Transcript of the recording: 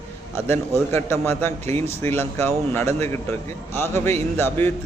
அதன் ஒரு கட்டமாக தான் க்ளீன் ஸ்ரீலங்காவும் நடந்துக்கிட்டு இருக்கு. ஆகவே இந்த அபிவிருத்தி